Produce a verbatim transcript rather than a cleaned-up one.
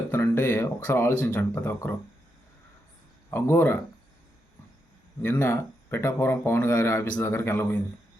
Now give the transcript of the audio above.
చెప్తానంటే ఒకసారి ఆలోచించండి ప్రతి ఒక్కరు. అఘోర నిన్న పిఠాపురం పవన్ గారి ఆఫీస్ దగ్గరికి వెళ్ళబోయింది.